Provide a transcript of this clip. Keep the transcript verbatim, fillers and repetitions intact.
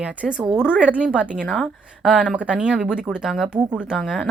ஆச்சு. ஸோ ஒரு ஒரு இடத்துலையும் பார்த்தீங்கன்னா நமக்கு தனியாக விபூதி கொடுத்தாங்க, பூ கொடுத்தாங்க.